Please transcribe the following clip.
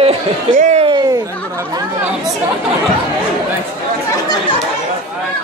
Yay!